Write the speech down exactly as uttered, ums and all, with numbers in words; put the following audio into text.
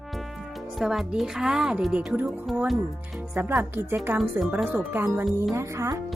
สวัสดีค่ะ เด็กๆทุกๆคนสำหรับกิจกรรมเสริมประสบการณ์วันนี้นะคะ